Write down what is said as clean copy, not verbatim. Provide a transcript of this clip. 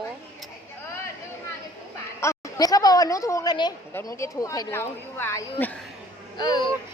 อ๋อนี่เขาบอกว่าหนูถูกแล้วนี่เดี๋ยวหนูจะถูกให้ดู อยู่ว่าอยู่ เออ